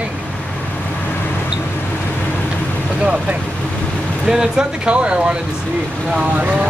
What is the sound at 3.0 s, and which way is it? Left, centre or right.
Boat, right.